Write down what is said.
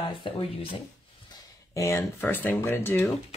That we're using. And first thing we're going to do